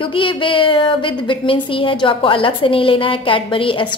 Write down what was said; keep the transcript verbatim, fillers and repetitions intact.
क्योंकि ये with vitamin C है जो आपको अलग से नहीं लेना है। कैडबरी।